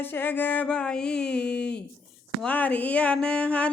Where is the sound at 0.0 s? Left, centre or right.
Left.